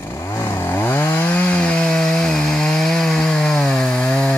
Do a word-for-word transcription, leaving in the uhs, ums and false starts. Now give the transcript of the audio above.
(no speech)